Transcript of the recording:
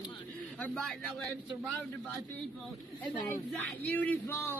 And right now I'm surrounded by people in the exact uniform.